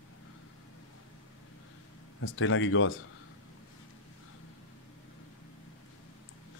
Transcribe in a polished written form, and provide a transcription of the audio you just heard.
Ez tényleg igaz?